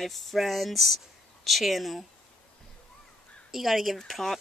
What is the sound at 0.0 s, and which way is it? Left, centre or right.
Speech, centre.